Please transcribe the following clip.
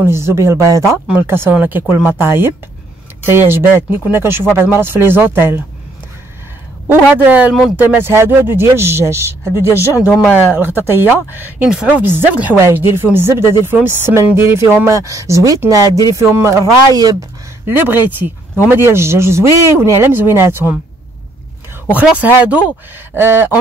نهزو به البيضة من الكاسرونه كيكون الماء طايب. حتى هي عجباتني، كنا كنشوفوها بعض المرات في les hôtels. وهاد المنظمات هادو ديال الدجاج، هادو ديال الدجاج عندهم الغطاطيه، ينفعوا بزاف د الحوايج، ديري فيهم الزبدة، ديري فيهم السمن، ديري فيهم زويتنا، ديري فيهم الرايب اللي بغيتي، هما ديال الدجاج زويونين على مزويناتهم. وخلاص هادو.